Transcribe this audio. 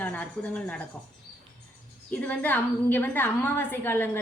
அற்புதங்கள் நடக்கும். இது வந்து இங்கே வந்து அமாவாசை காலங்கள்.